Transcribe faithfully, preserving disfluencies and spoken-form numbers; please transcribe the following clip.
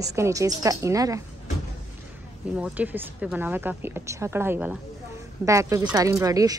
इसके नीचे इसका इनर है, ये मोटिफ इस पे बना हुआ है काफ़ी अच्छा कढ़ाई वाला। बैक पे भी सारी एम्ब्रॉयडरी।